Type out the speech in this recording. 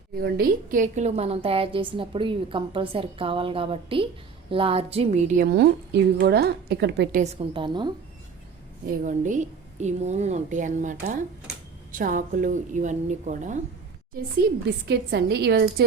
ఇదిగోండి, కేకులు మనం తయారు చేసినప్పుడు ఇవి కంపల్సరీ కావాలి కాబట్టి లార్జ్, మీడియము ఇవి కూడా ఇక్కడ పెట్టేసుకుంటాను. ఇదిగోండి, ఈ మూలలు ఉంటాయి అన్నమాట చాకులు ఇవన్నీ కూడా. వచ్చేసి బిస్కెట్స్ అండి. ఇవి.